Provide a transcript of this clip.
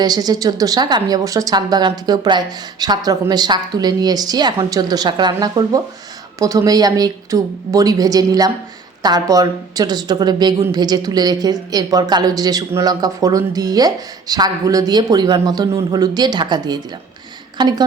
এসেছে 14 শাক। আমি অবশ্য ছাদ বাগান থেকেও প্রায় 7 রকমের শাক তুলে নিয়ে এসেছি। এখন 14 শাক রান্না করব। প্রথমেই আমি একটু বড়ি ভেজে নিলাম, তারপর ছোটো ছোটো করে বেগুন ভেজে তুলে রেখে এরপর কালো জিরে শুকনো লঙ্কা ফোড়ন দিয়ে শাকগুলো দিয়ে পরিমাণ মতো নুন হলুদ দিয়ে ঢাকা দিয়ে দিলাম। খানিকক্ষণ।